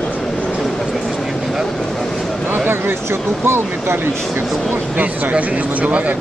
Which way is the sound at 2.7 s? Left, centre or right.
Right.